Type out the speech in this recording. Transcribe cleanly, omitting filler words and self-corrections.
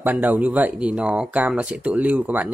Ban đầu như vậy thì nó cam nó sẽ tự lưu các bạn nhé.